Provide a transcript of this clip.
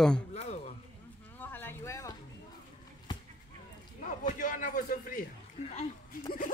Ojalá llueva. No, pues yo no, vos sos fría.